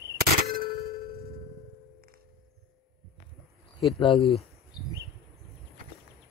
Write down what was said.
Hit lagi.